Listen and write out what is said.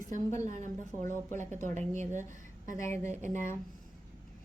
ഡിസംബറിലാണ് നമ്മുടെ ഫോളോ അപ്പുകളൊക്കെ തുടങ്ങിയത്. അതായത് എന്നാ.